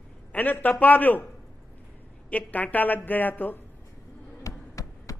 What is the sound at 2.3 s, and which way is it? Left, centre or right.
A man's voice, left.